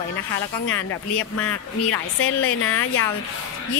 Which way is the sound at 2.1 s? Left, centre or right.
Left.